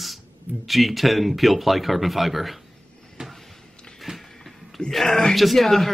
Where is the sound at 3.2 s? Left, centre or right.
Right.